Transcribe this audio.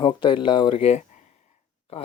ಹೋಗ್ತಾ ಇಲ್ಲ ಅವರಿಗೆ.